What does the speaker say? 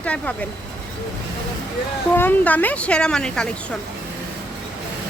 পাবেন কম দামে সেরা মানের কালেকশন।